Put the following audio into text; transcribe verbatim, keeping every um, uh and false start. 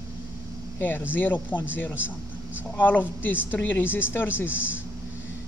Here, zero point zero something. So all of these three resistors is.